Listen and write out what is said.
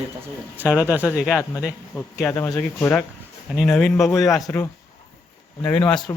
सर्व तसंच आहे का आतमध्ये? ओके, आता माझं की खुराक आणि नवीन बघू दे वासरू, नवीन वासरू.